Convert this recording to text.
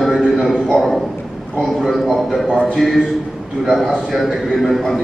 Regional Forum, Conference of the Parties to the ASEAN Agreement on